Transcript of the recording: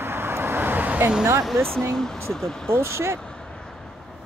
And not listening to the bullshit.